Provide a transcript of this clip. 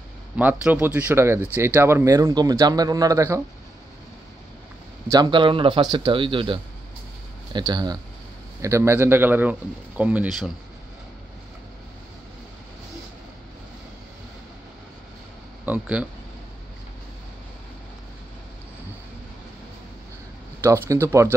মাত্র 2500 টাকায় দিচ্ছি। এটা আবার মেরুন কমে, জামের ওনাটা দেখাও, জাম কালার ওনাটা ফার্স্টেরটা, ওই যে ওইটা, এটা হ্যাঁ, এটা ম্যাজেন্টা কালারের কম্বিনেশন। ওকে, টপস কিন্তু পর্যাপ্ত।